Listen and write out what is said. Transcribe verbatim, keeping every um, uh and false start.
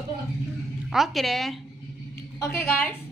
Oke deh. Oke guys.